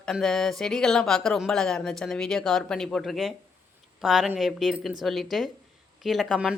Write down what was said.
அந்த செடிகள்லாம் பார்க்க ரொம்ப அழகாக இருந்துச்சு. அந்த வீடியோ கவர் பண்ணி போட்டிருக்கேன், பாருங்கள் எப்படி இருக்குன்னு சொல்லிட்டு கீழே கமெண்ட்.